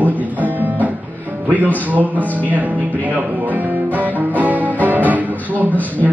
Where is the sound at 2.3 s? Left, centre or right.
Right.